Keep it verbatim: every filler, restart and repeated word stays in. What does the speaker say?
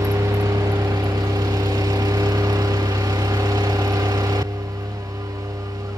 (no speech)